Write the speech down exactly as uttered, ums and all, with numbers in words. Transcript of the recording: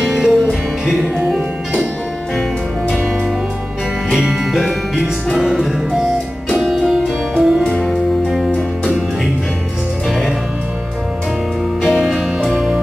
Wiederkehr. Liebe ist alles, Liebe ist mehr.